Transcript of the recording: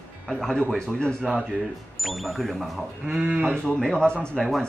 他就回说认识他，觉得哦马克人蛮好的。他就说没有，他上次来万。